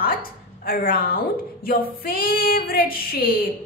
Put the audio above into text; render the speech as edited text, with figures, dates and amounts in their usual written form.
Around your favorite shape.